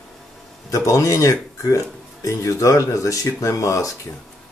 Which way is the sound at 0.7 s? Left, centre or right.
Left.